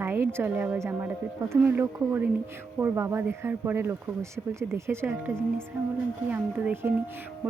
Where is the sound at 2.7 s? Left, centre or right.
Right.